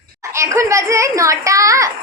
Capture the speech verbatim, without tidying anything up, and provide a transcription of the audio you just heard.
এখন বাজে নটা।